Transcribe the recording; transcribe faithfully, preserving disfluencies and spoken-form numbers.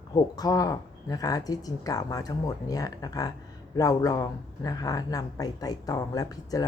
หก ข้อนะคะที่จินกล่าวมาทั้งหมดเนี่ยนะคะเราลองนะคะนำไปไต่ตองและพิจาร